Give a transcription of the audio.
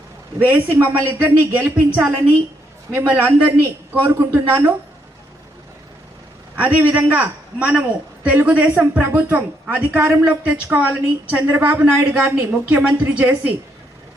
వేసి మమ్మల్ని ఇద్దరిని గెలిపించాలని మిమ్మల్ని అందరినీ కోరుకుంటున్నాను. అదేవిధంగా మనము తెలుగుదేశం ప్రభుత్వం అధికారంలోకి తెచ్చుకోవాలని, చంద్రబాబు నాయుడు గారిని ముఖ్యమంత్రి చేసి.